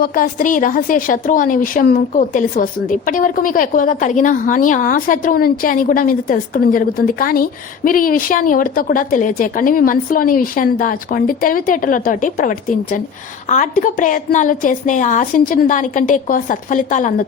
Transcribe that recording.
ఒక స్త్రీ రహస్య శత్రువు అనే విషయం మీకు తెలిసి వస్తుంది. ఇప్పటి వరకు మీకు ఎక్కువగా కలిగిన హాని ఆ శత్రువు నుంచే అని కూడా మీరు తెలుసుకోవడం జరుగుతుంది. కానీ మీరు ఈ విషయాన్ని ఎవరితో కూడా తెలియజేయకండి. మీ మనసులోని విషయాన్ని దాచుకోండి. తెలివితేటలతోటి ప్రవర్తించండి. ఆర్థిక ప్రయత్నాలు చేసిన ఆశించిన దానికంటే ఎక్కువ సత్ఫలితాలు అందుతాయి.